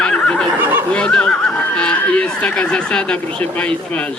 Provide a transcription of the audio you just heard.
Bardzo dobrą kłodą, a jest taka zasada, proszę Państwa,